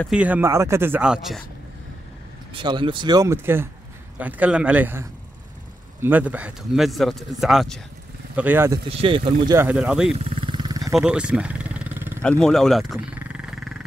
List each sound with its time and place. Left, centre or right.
0.0 s speech: centre
2.5 s speech: centre
8.8 s speech: right
9.7 s speech: centre
10.1 s vehicle: right
10.8 s vehicle: centre
12.2 s wild animals: centre